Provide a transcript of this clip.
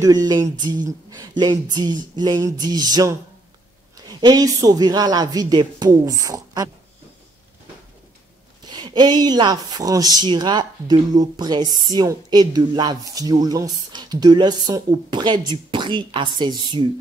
De l'indigent. Et il sauvera la vie des pauvres. Et il affranchira de l'oppression et de la violence de leur sang auprès du prix à ses yeux.